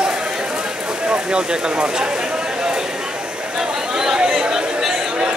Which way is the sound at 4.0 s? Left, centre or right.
Centre.